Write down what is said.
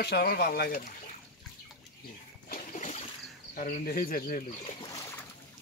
আমার ভালো লাগে না, কারণ এই যে।